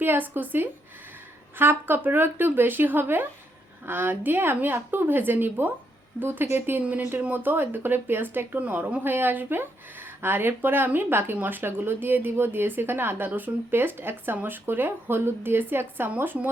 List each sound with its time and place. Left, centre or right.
0.0 s speech: right